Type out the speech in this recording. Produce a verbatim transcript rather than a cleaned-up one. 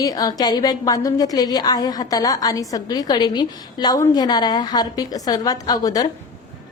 Carry bag बांधून घेतलेली आहे हाताला आणि सगळीकडे मी लावून घेणार आहे हार्पिक सर्वात अगोदर.